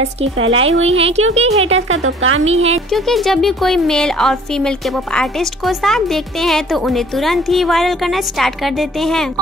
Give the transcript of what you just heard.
की फैलाई हुई है, क्योंकि हेटर्स का तो काम ही है, क्योंकि जब भी कोई मेल और female K-pop artist को साथ देखते हैं तो उन्हें तुरंत ही वायरल करना स्टार्ट कर देते हैं।